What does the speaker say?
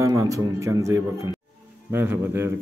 Emanet olun. Kendinize iyi bakın. Merhaba değerli.